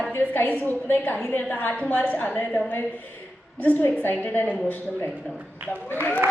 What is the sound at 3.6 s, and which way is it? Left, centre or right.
Speech, left.